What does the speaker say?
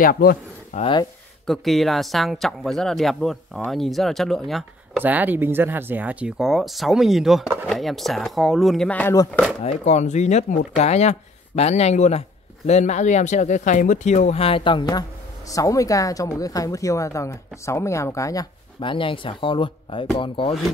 Đẹp luôn. Đấy, cực kỳ là sang trọng và rất là đẹp luôn. Đó, nhìn rất là chất lượng nhá. Giá thì bình dân hạt rẻ chỉ có 60.000 thôi. Đấy, em xả kho luôn cái mã luôn. Đấy, còn duy nhất một cái nhá. Bán nhanh luôn này. Lên mã cho em sẽ là cái khay mứt thiêu 2 tầng nhá. 60k cho một cái khay mứt thiêu 2 tầng này, 60.000 một cái nhá. Bán nhanh xả kho luôn. Đấy, còn có duy